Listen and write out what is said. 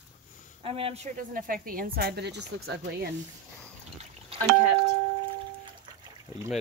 I mean, I'm sure it doesn't affect the inside, but it just looks ugly and unkept. You made